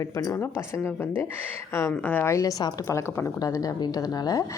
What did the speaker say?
பண்ணுவாங்க. பசங்க வந்து அந்த ஆயிலில் சாப்பிட்டு பழக்கம் பண்ணக்கூடாதுன்னு அப்படின்றதுனால.